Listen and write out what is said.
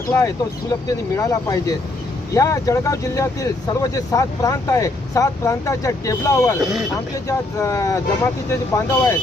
आहे तो सुलभतेने मिळाला पाहिजे. या जळगाव जिल्ह्यातील सर्व जे 7 प्रांत आहे, 7 प्रांताच्या टेबलावर आमचे ज्या जमातीचे जे बांधव आहेत.